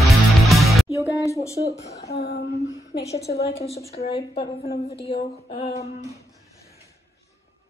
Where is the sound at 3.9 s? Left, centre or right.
Left.